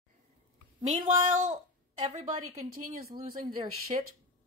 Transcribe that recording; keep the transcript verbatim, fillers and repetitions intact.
Meanwhile, everybody continues losing their shit.